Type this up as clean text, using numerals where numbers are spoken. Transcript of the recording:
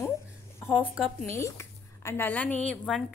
Half cup milk and అలానే 1.